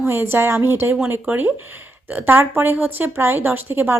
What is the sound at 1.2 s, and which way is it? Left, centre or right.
A woman's voice, right.